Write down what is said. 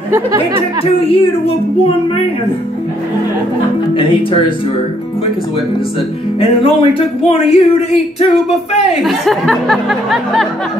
It took two of you to whoop one man. And he turns to her, quick as a whip, and just said, and it only took one of you to eat two buffets.